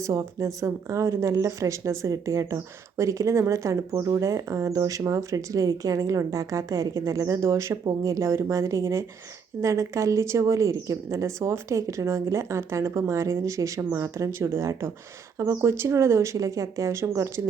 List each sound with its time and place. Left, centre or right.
0.0 s speech: right